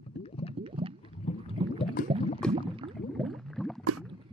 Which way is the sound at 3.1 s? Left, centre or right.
Centre.